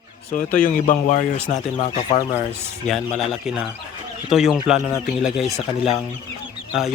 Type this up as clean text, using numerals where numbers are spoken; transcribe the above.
So ito yung ibang warriors natin, mga ka-farmers. Yan, malalaki na. Ito yung plano nating ilagay sa kanilang